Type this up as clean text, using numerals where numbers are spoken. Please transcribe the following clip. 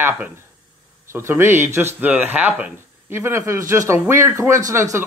Happened. So to me, just that it happened, even if it was just a weird coincidence that